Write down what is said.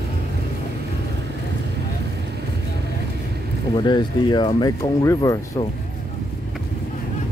Over there is the Mekong River. So.